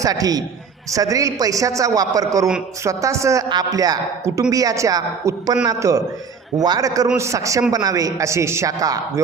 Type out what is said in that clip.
साठी सदरील पैशाचा वापर करून स्वतःसह आपल्या कुटुंबियाच्या उत्पन्नात वाढ करून सक्षम बनावे, असे शाखा.